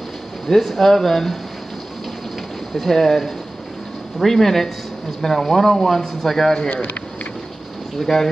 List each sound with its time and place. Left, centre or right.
0.5 s speech: centre
2.7 s a man's voice: centre
6.7 s speech: left
8.0 s a man's voice: centre